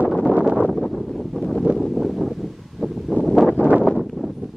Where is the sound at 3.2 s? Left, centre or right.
Centre.